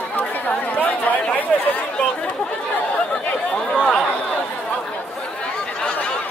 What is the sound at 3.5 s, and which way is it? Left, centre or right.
Chatter, centre.